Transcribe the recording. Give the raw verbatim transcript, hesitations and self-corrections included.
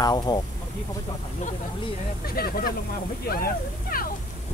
หก ที่เขาไปจอดถ่ายรูปด้วยนะ เนี่ยเดี๋ยวเขาเดินลงมาผมไม่เกี่ยวนะ